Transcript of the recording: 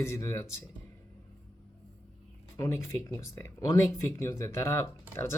জিতে যাচ্ছে। অনেক ফেক নিউজ দেয়, অনেক ফেক নিউজ দেয় তারা। তারা।